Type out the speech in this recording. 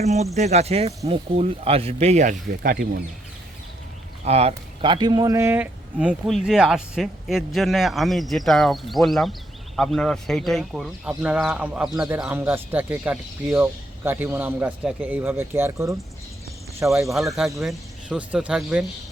এর মধ্যে গাছে মুকুল আসবেই আসবে কাটিমনে। আর কাটিমনে মুকুল যে আসছে, এর জন্যে আমি যেটা বললাম আপনারা সেইটাই করুন। আপনারা আপনাদের আম গাছটাকে, প্রিয় কাটিমন আম গাছটাকে এইভাবে কেয়ার করুন। সবাই ভালো থাকবেন, সুস্থ থাকবেন।